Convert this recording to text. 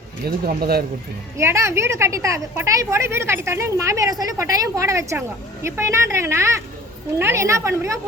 எதுக்கு 50,000 கொடுத்தீங்க? இடம் வீடு கட்டித்தா, கொட்டாய் போட வீடு கட்டித்தான்னு எங்கள் மாமியாரை சொல்லி கொட்டாயும் போட வச்சாங்க. இப்போ என்னன்றாங்கன்னா, உன்னால் என்ன பண்ண முடியும்?